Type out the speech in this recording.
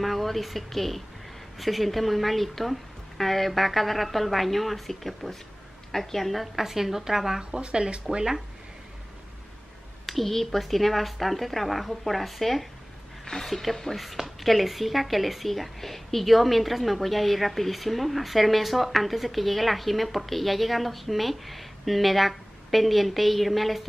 Mago dice que se siente muy malito, va cada rato al baño, así que pues aquí anda haciendo trabajos de la escuela y pues tiene bastante trabajo por hacer, así que pues que le siga, que le siga. Y yo mientras me voy a ir rapidísimo a hacerme eso antes de que llegue la Jime, porque ya llegando Jime me da pendiente irme al